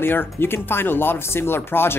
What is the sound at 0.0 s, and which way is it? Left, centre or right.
Speech, left.